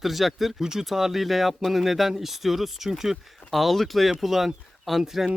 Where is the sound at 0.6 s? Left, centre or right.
Centre.